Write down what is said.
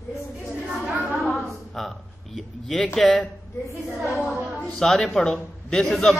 हाँ, ये क्या है? सारे पढ़ो। This is a